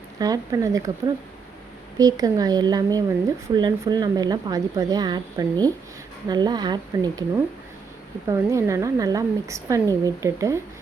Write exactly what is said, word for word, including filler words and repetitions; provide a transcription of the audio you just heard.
Add பண்ணதுக்கப்புறம் பீர்க்கங்காய் எல்லாமே வந்து full and full நம்ம எல்லாம் பாதி பாதியாக ஆட் பண்ணி நல்லா ஆட் பண்ணிக்கணும். இப்போ வந்து என்னென்னா நல்லா மிக்ஸ் பண்ணி விட்டுட்டு.